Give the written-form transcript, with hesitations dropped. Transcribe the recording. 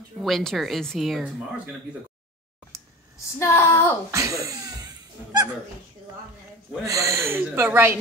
Winter is here. But tomorrow's gonna be the snow. But right